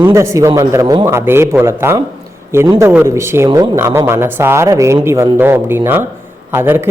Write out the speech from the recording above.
இந்த சிவமந்திரமும் அதே போல தான். எந்த ஒரு விஷயமும் நாம் மனசார வேண்டி வந்தோம் அப்படின்னா அதற்கு